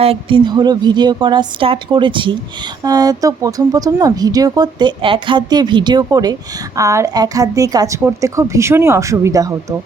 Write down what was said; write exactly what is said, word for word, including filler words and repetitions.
একদিন হলো ভিডিও করা স্টার্ট করেছি। তো প্রথম প্রথম না ভিডিও করতে এক হাত দিয়ে ভিডিও করে আর এক হাত দিয়ে কাজ করতে খুব ভীষণই অসুবিধা হতো।